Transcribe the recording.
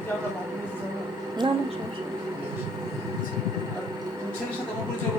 না না, সমস্যা নেই। আর ছেলের সাথে আমার পরিচয়।